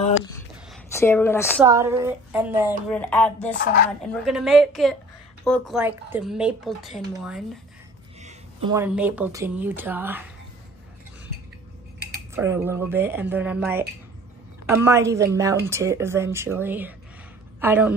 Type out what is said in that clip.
So yeah, we're gonna solder it, and then we're gonna add this on, and we're gonna make it look like the Mapleton one, the one in Mapleton, Utah, for a little bit, and then I might even mount it eventually. I don't